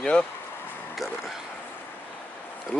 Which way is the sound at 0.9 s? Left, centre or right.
Centre.